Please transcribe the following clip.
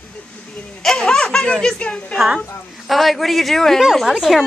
I just got Huh? I'm like, what are you doing? We got a lot of cameras.